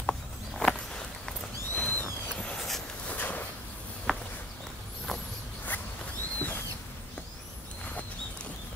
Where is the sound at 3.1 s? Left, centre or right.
Left.